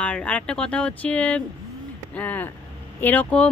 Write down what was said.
আর আরেকটা কথা হচ্ছে, এরকম।